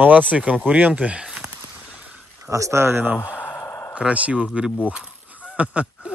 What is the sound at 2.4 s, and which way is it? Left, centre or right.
Speech, right.